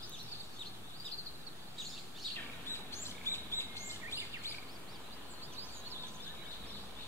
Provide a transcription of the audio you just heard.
(no speech)